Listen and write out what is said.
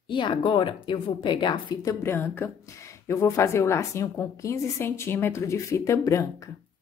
E agora, eu vou pegar a fita branca, eu vou fazer o lacinho com 15 centímetros de fita branca.